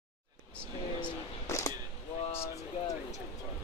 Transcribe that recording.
2, 1, go.